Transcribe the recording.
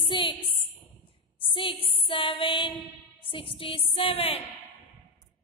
6, 6 7 67.